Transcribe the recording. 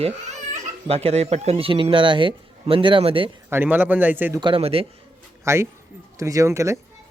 बाकी आता हे पटकन दिवशी निघणार आहे मंदिरामध्ये आणि मला पण जायचं आहे दुकानामध्ये. आई, तुम्ही जेवण केलं आहे?